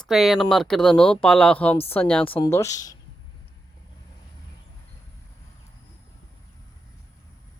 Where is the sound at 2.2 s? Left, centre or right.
Left.